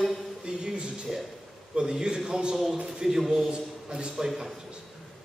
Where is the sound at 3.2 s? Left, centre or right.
Centre.